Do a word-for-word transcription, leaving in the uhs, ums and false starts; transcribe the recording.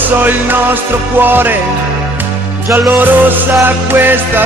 Il nostro cuore, giallorossa questa.